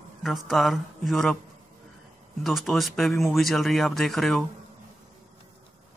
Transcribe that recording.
रफ्तार यूरोप। दोस्तों इस पे भी मूवी चल रही है, आप देख रहे हो।